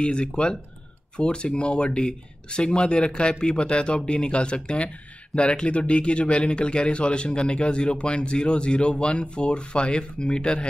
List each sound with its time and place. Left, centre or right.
0.0 s speech: left